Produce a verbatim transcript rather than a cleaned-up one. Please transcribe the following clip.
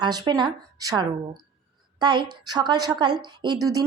আসবে না সারুও। তাই সকাল সকাল এই দুদিন।